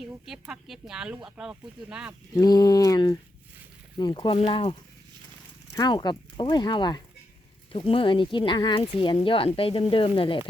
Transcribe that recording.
กูเก็บผักเก็บหญ้าลวกแล้วว่ากูอยู่หน้า แม่น แม่นความเล่า เฮากับโอ้ยเฮาว่ะ ทุกมื้ออันนี้กินอาหารสีอันย้อนไปเดิมๆนั่นแหละ